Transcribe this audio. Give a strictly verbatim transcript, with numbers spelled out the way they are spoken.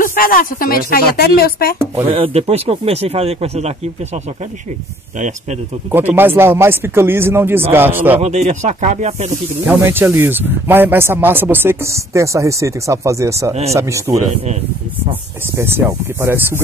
Os pedaços também de cair até nos meus pés. Olha. Depois que eu comecei a fazer com essa daqui, o pessoal só quer deixar. Daí as pedras estão tudo. Quanto mais lava, mais fica liso e não desgasta. A lavanderia só acaba e a pedra fica. Realmente é liso. Mas, mas essa massa, você que tem essa receita, que sabe fazer essa, é, essa mistura. É, é, é especial, porque parece o